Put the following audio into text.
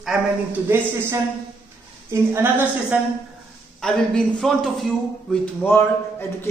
I am ending today's session. In another session, I will be in front of you with more education.